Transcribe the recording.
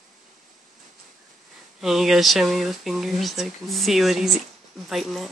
And you gotta show me the finger so I can see what he's biting at.